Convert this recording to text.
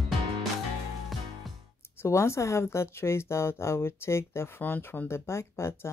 So once I have that traced out, I will take the front from the back pattern.